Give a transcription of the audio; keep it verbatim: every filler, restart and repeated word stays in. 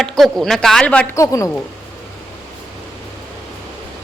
పట్టుకోకు, నా కాలు పట్టుకోకు నువ్వు.